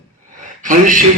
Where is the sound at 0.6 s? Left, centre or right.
Right.